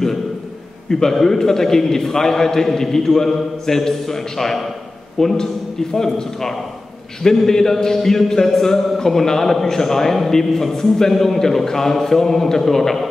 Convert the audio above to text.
Überhöht wird dagegen die Freiheit der Individuen, selbst zu entscheiden und die Folgen zu tragen. Schwimmbäder, Spielplätze, kommunale Büchereien leben von Zuwendungen der lokalen Firmen und der Bürger.